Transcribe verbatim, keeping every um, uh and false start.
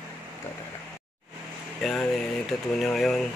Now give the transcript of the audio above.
Ito, teka. Yan, yan yung tattoo niya ngayon.